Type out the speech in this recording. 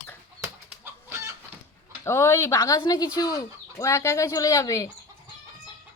ওই বাগাস না কিছু, ও একা একা চলে যাবে।